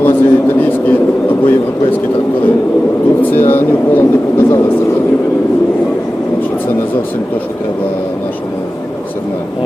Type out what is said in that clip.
Увазі італійські або європейські трактори. Продукція New Holland показала себе, що це не зовсім те, що треба нашому сегменту.